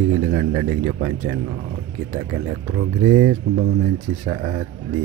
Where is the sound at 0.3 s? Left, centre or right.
Centre.